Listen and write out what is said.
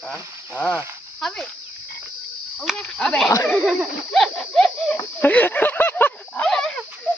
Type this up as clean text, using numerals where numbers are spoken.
हाँ। अबे। अबे।